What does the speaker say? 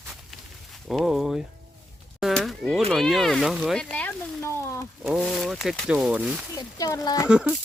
โอ้ย โอ้ หน่อเยอะเนาะเฮ้ย เสร็จแล้วหนึ่งหน่อ โอ้ เสร็จโจร เสร็จโจรเลย